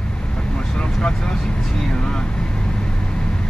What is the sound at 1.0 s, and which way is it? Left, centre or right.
Vehicle, centre.